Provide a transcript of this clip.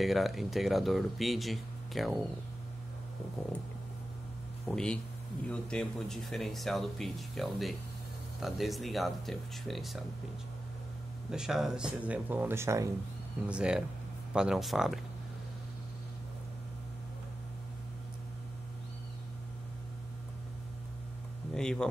integrador do PID, que é o I, e o tempo diferencial do PID, que é o D. Está desligado o tempo diferencial do PID. Vou deixar esse exemplo, vamos deixar em zero, padrão fábrica. E aí vamos.